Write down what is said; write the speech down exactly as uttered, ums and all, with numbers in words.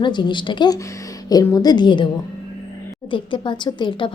জিনিসটাকে এর মধ্যে দিয়ে দেবো। দেখতে পাচ্ছ তেলটা।